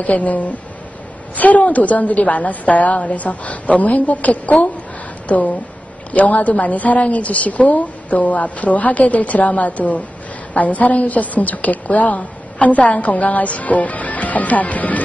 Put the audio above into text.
저에게는 새로운 도전들이 많았어요. 그래서 너무 행복했고 또 영화도 많이 사랑해 주시고 또 앞으로 하게 될 드라마도 많이 사랑해 주셨으면 좋겠고요. 항상 건강하시고 감사드립니다.